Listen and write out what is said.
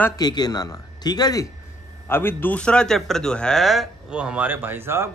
के नाना, ठीक है जी। अभी दूसरा चैप्टर जो है वो हमारे भाई साहब।